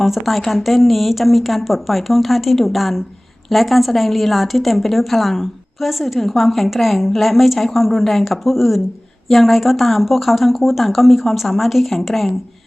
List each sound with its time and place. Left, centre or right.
0.0 s a woman's voice: centre